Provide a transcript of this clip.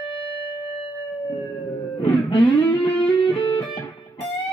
(no speech)